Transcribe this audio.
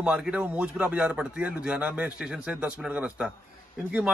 Market है वो मौजपुरा बाजार पड़ती है लुधियाना में, स्टेशन से 10 मिनट का रास्ता। इनकी।